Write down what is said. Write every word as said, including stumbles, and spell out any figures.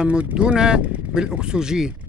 يمدنا بالأكسجين.